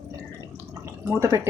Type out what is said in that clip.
మూత పెట్టి.